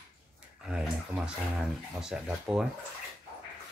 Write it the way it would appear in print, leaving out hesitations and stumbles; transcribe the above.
Nah, ini pemasangan mosaik dapur.